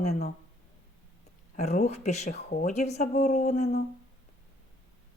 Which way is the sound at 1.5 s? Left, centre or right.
Left.